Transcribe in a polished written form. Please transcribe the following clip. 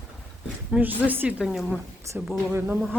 Між засіданнями це було. Я намагалася.